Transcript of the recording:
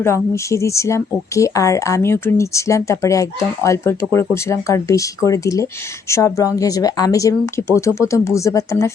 রং মিশিয়ে দিচ্ছিলাম ওকে, আর আমিও একটু নিচ্ছিলাম। তারপরে একদম অল্প অল্প করে করছিলাম, কারণ বেশি করে দিলে সব রং হয়ে যাবে। আমি যেমন কি প্রথম প্রথম বুঝতে পারতাম না।